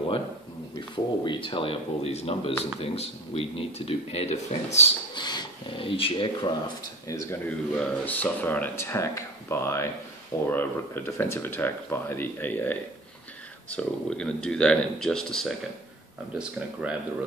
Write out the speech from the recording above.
What? Before we tally up all these numbers and things, we need to do air defense. Each aircraft is going to suffer an attack by, or a defensive attack by the AA. So we're going to do that in just a second. I'm just going to grab the